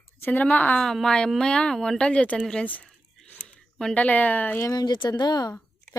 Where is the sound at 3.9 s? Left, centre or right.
Left.